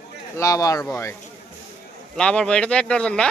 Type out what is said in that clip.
লাভার বয়, লাভার বয়, এটা তো এক ডজন না?